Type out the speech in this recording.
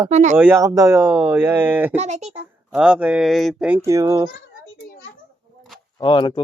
Mana. Oh, yakap daw. Oh, yeah. Bye-bye, tita. Okay, thank you. Oh, nagtu.